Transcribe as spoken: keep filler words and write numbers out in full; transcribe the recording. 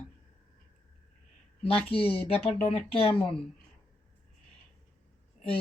নাকি ব্যাপারটা অনেকটা এমন?